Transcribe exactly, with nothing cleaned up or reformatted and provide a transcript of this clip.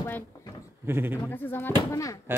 Mobile আমার কাছে জমা রাখবো না।